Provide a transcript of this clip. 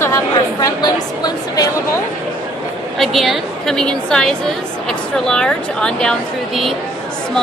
Have our front limb splints available. Again, coming in sizes, extra large on down through the small.